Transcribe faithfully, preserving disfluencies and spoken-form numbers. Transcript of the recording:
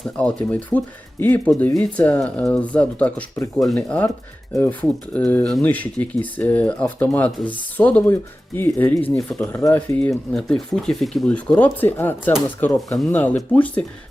Ultimate Foot. І подивіться, е, ззаду також прикольний арт. Е, Фут е, нищить якийсь е, автомат з содовою і різні фотографії тих футів, які будуть в коробці. А ця в нас коробка на липучці.